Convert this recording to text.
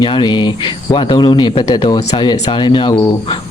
များတွင်ဝသုံးလုံးနှင့်ပတ်သက်သောစာရွက်စာတမ်းများကို။